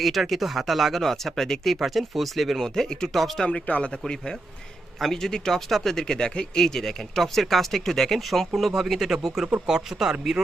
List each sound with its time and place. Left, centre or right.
0.0 s speech: centre
3.4 s speech: left
4.9 s speech: centre